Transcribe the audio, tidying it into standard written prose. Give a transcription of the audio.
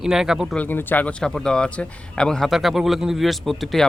Inner কাপড় total কিন্তু 4 গজ কাপড় দেওয়া আছে এবং হাতার কাপড়গুলো কিন্তু ভিউয়ার্স প্রত্যেকটাই।